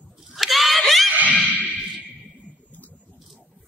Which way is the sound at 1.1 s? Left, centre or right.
Right.